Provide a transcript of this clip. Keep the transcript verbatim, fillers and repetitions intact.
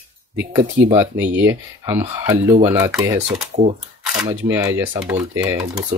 दिक्कत की बात नहीं है। हम हल्लू बनाते हैं, सबको समझ में आए जैसा बोलते हैं, दूसरों।